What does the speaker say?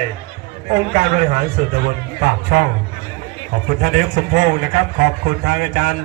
องค์การบริหารส่วนตำบลปากช่อง ขอบคุณท่านนายกสมพงศ์นะครับ ขอบคุณทางอาจารย์